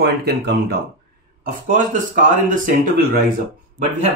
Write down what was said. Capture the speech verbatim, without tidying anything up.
Point can come down. Of course, the scar in the center will rise up, but we have